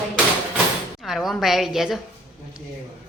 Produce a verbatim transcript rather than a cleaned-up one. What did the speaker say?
મારા ઓમભાઈ આવી ગયા જો.